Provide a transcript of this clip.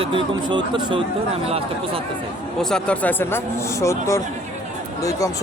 2 কম 70, 70, আমি লাস্টে 75 চাই। 75 চাইছেন না? 70, 2 কম।